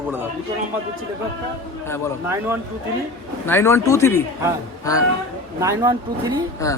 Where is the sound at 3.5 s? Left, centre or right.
Centre.